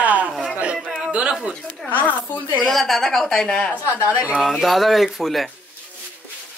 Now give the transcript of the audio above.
दोनों फूल। हाँ, फूल दे। फूल वाला दादा का होता है ना। अच्छा, दादा। हाँ, दादा का एक फूल है।